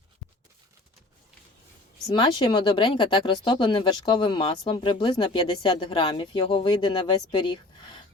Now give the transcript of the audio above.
Змащуємо добренько так розтопленим вершковим маслом, приблизно 50 грамів, його вийде на весь пиріг.